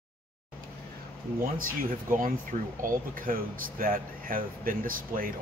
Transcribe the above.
Once you have gone through all the codes that have been displayed